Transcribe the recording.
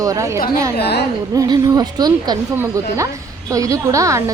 ಅವರ ಎರಡನೇ ಅಣ್ಣನೋ ಮೂರನೇ ಅಣ್ಣನೋ ಅಷ್ಟೊಂದು ಕನ್ಫರ್ಮ್ ಗೊತ್ತಿಲ್ಲ. ಸೊ ಇದು ಕೂಡ ಅಣ್ಣ.